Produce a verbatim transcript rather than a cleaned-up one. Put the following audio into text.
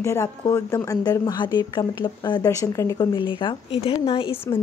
इधर आपको एकदम अंदर महादेव का मतलब दर्शन करने को मिलेगा। इधर ना इस।